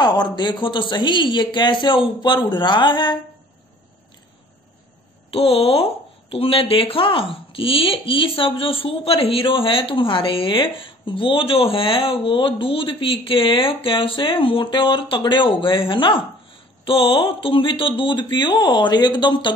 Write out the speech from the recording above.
और देखो तो सही ये कैसे ऊपर उड़ रहा है। तो तुमने देखा कि ये सब जो सुपर हीरो है तुम्हारे, वो जो है वो दूध पी के कैसे मोटे और तगड़े हो गए, है ना। तो तुम भी तो दूध पियो और एकदम।